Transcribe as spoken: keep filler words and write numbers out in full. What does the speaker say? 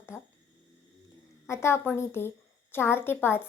आता आपण इथे चार ते पाच.